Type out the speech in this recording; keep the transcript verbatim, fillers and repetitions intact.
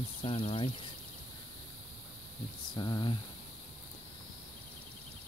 Sunrise. It's uh,